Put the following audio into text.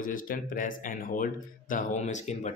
Assistant, press and hold the home screen button.